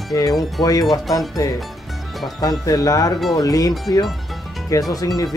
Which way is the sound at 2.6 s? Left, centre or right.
Left.